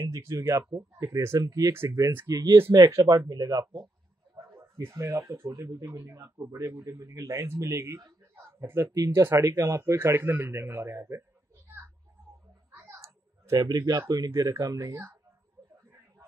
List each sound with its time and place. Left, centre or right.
0.0 s speech: right
1.7 s speech: right
2.2 s speech: right
2.5 s speech: right
2.8 s speech: right
4.6 s speech: right
8.9 s speech: right
12.7 s speech: right